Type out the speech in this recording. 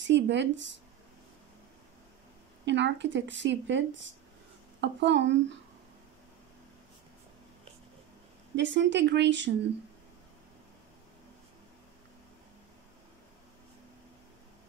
Seabeds, in Arctic seabeds, upon disintegration.